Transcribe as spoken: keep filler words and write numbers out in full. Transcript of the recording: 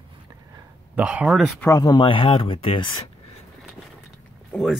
The hardest problem I had with this was